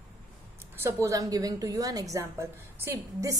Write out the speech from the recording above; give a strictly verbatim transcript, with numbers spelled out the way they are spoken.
Suppose I'm giving to you an example. See, this.